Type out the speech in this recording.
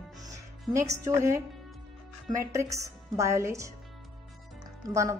Next जो है matrix बायोलेज, one of.